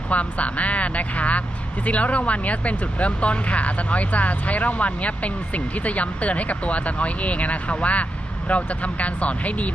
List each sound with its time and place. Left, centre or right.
0.1 s speech: left